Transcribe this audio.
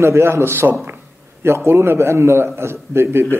بأهل الصبر، يقولون بأن.